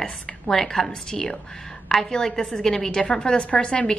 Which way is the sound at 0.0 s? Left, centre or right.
Centre.